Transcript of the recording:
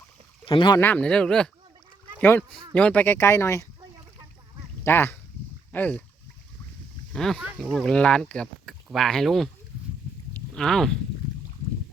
ให้มันฮอดน้ำหน่อยเด้อลูกเด้อ โยน โยนไปไกลๆ หน่อย จ้า เออ เอา ลูกหลานเกือบว่าให้ลุง เอา